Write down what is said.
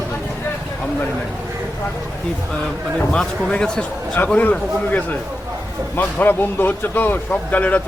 আমদানি নাই। কি মানে মাছ কমে গেছে সাগরে? কমে গেছে, মাছ ধরা বন্ধ হচ্ছে তো সব জালেরা।